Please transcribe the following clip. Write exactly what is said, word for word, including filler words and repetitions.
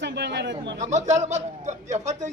सांभाळणार आहेत मला. मग झालं, मग एफ.